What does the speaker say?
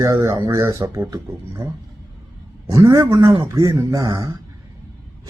அவங்களையாவது சப்போர்ட்டுக்கு கூப்பிடணும். ஒண்ணுமே பண்ணாம அப்படியே நின்னா.